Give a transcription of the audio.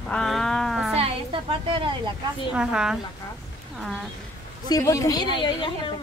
Ah. O sea, esta parte era de la casa. Sí. Ajá. De la casa. Ah. Sí, porque mire, ahí.